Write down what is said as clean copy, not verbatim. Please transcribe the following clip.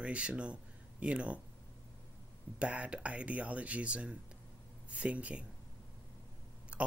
Generational, bad ideologies and thinking.